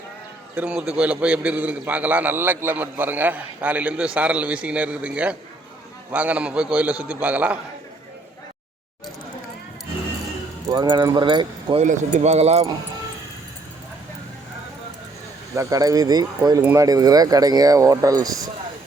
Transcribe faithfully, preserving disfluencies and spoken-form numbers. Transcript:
திருமூர்த்தி கோயிலை போய் எப்படி இருக்குதுன்னு பார்க்கலாம். நல்ல கிளைமேட் பாருங்கள். காலையிலேருந்து சாரல் வீசிக்கினே இருக்குதுங்க. வாங்க, நம்ம போய் கோயிலை சுற்றி பார்க்கலாம். வாங்க நண்பர்களே, கோயிலை சுற்றி பார்க்கலாம். இந்த கடை வீதி, கோயிலுக்கு முன்னாடி இருக்கிற கடைங்க, ஹோட்டல்ஸ்.